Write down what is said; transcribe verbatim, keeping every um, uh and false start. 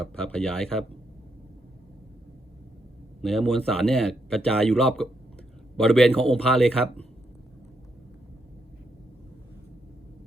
ภาพขยายครับ เนื้อมวลสารเนี่ยกระจายอยู่รอบบริเวณขององค์พระเลยครับ